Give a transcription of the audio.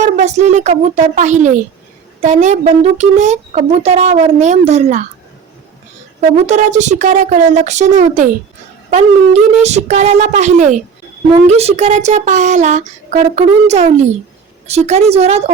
बसलेले कबूतर पाहिले. त्याने बंदुकीने कबुतरावर नेम धरला. कबुतराचे शिकाऱ्याकडे लक्ष नव्हते. पण मुंगीने शिकाऱ्याला पाहिले. मुंगी शिकाऱ्याच्या पायाला कडकडून चावली. शिकारी जोरात.